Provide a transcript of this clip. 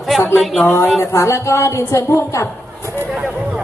สักเล็กน้อยนะครับ แล้วก็เรียนเชิญผู้กำกับ